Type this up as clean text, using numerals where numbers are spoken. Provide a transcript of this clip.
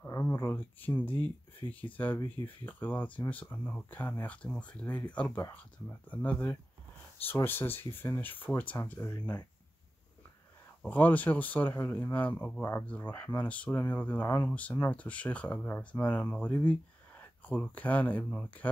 عمر الكندي في كتابه في قضاة مصر أنه كان يختم في الليل أربع ختمات. Another source says he finished four times every night. وقال الشيخ الصالح الإمام أبو عبد الرحمن السلمي رضي الله عنه: سمعت الشيخ أبا عثمان المغربي يقول: كان ابن.